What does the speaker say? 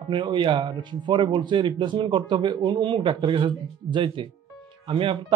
আপনি ওই আর পরে বলছে রিপ্লেসমেন্ট করতে হবে, অমুক ডাক্তারের কাছে যাইতে। আমি।